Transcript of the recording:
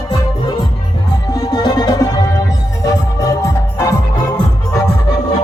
(no speech)